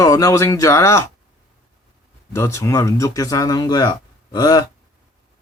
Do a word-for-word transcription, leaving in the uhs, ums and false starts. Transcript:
얼마나 고생인 줄 알아? 너 정말 운 좋게 살아남은 거야. 어?